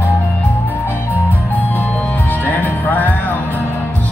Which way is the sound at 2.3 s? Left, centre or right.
Left.